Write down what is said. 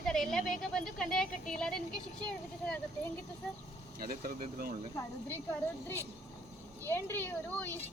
ಎಲ್ಲ ಬೇಗ ಬಂದು ಕಂದಾಯ ಕಟ್ಟಿ, ಇಲ್ಲಾಂದ್ರೆ ನಿಮಗೆ ಶಿಕ್ಷೆ ವಿಧಿಸಲಾಗುತ್ತೆ. ಹೆಂಗಿತ್ತು ಸರ್? ಅದೇ ಥರದ್ದು ಇದ್ರೆ ನೋಡಲಿ. ಕರದ್ರಿ ಕರದ್ರಿ, ಏನ್ರಿ ಇವರು?